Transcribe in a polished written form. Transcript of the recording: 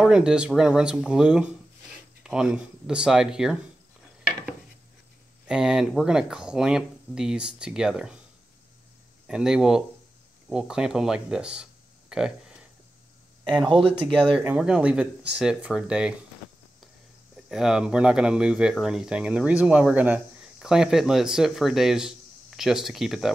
What we're going to do is we're going to run some glue on the side here, and we're going to clamp these together, and we'll clamp them like this, okay, and hold it together, and we're going to leave it sit for a day. We're not going to move it or anything, and the reason why we're going to clamp it and let it sit for a day is just to keep it that